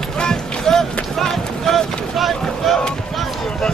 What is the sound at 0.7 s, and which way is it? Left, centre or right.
Run, centre.